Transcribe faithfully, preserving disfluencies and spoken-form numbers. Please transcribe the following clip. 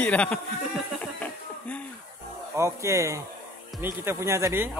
Dah. Okey. Ni kita punya tadi.